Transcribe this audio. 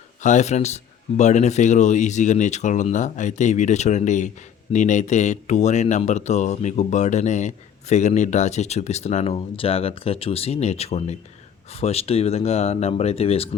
Hi friends, bird అనే figure ఈజీగా నేర్చుకోవాలనుందా? అయితే ఈ వీడియో చూడండి. నేనైతే 2 అనే నెంబర్తో మీకు బర్డ్ అనే ఫిగర్ని డ్రా చేసి చూపిస్తున్నాను. జాగ్రత్తగా చూసి నేర్చుకోండి. ఫస్ట్ ఈ విధంగా నెంబర్ అయితే వేసుకున్నాను.